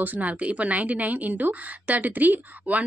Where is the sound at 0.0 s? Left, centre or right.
Right.